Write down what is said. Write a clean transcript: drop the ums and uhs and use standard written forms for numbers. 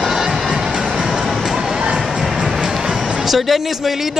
Sir Dennis, may leader.